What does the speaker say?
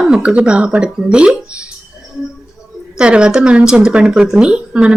ముక్కకి బాగా పడుతుంది. తర్వాత మనం చింతపండు పులుపుని మనం